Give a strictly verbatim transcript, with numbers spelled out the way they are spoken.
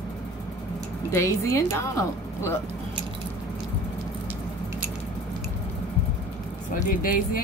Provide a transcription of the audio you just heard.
Daisy and Donald. Look. So I did Daisy.